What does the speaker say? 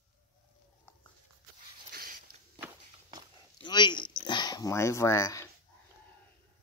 Máy và.